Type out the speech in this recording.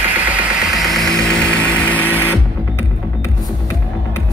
(no speech)